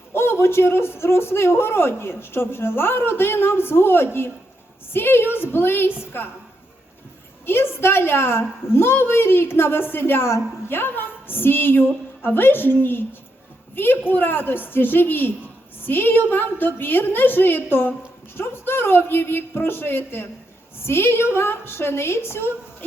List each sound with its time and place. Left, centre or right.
0.1 s a man's voice: left
7.4 s a man's voice: left